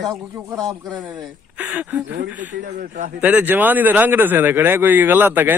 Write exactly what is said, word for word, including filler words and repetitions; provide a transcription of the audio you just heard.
क्यों खराब करने में? घोड़ी ते चिड़िया कोई ट्रॉफी। तेरे जवानी दे रंग दसे ना खड़े कोई गलत।